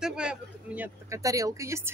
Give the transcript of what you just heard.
Вот у меня такая тарелка есть.